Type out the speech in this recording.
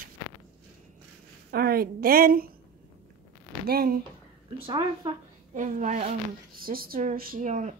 Alright, then I'm sorry if my sister, she